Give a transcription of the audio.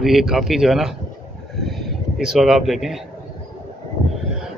ये काफ़ी जो है ना इस वक्त आप देखें।